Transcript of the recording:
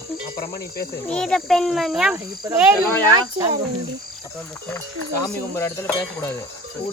அப்புறமா நீ பேசு. வீர பெண்மணியாம் வேலு நாச்சியார். சாமி கும்பிட்ற இடத்துல பேசக்கூடாது.